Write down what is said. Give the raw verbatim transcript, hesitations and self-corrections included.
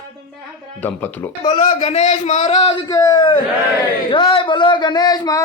దంపతులు. బలో గణేష్ మహారాజ్ కే జై! బలో గణేష్.